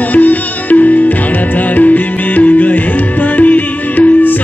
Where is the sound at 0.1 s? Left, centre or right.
Left.